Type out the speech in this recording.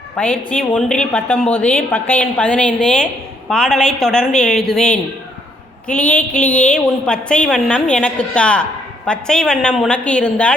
பயிற்சி 1-19, பக்க எண் 15. பாடலை தொடர்ந்து எழுதுவேன். கிளியே கிளியே உன் பச்சை வண்ணம் எனக்குத்தா, பச்சை வண்ணம் உனக்கு இருந்தால்.